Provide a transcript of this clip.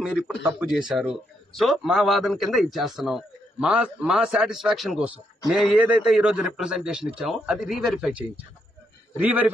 మీరు ఇప్పుడు తప్పు చేశారు. సో మా వాదన కింద ఇది చేస్తున్నాం. మా సాటిస్ఫాక్షన్ కోసం మేము ఏదైతే ఈ రోజు రిప్రజెంటేషన్ ఇచ్చామో అది రీవెరిఫై చేయించాము. రీవెరిఫై.